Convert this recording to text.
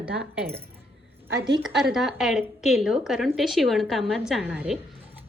अर्धा ॲड, अधिक अर्धा ॲड केलं कारण ते शिवणकामात जाणार आहे.